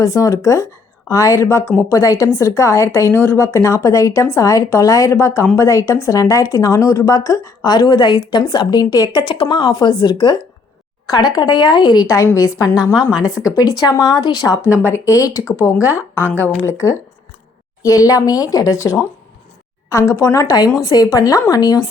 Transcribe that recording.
ஆஃபர்ஸும் இருக்குது. 1000 ரூபாய்க்கு 30 ஐட்டம்ஸ் இருக்குது. 1500 ரூபாய்க்கு 40 ஐட்டம்ஸ், 1900 ரூபாய்க்கு 50 ஐட்டம்ஸ், 2400 ரூபாய்க்கு 60 ஐட்டம்ஸ் அப்படின்ட்டு எக்கச்சக்கமாக ஆஃபர்ஸ் இருக்குது. கடை கடையாக ஏறி டைம் வேஸ்ட் பண்ணாமல் மனசுக்கு பிடிச்ச மாதிரி ஷாப் நம்பர் 8க்கு போங்க. அங்கே உங்களுக்கு எல்லாமே கிடச்சிரும். அங்கே போனால் டைமும் சேவ் பண்ணலாம், மணியும்.